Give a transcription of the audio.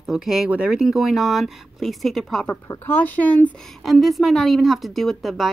Okay, with everything going on, please take the proper precautions. And this might not even have to do with the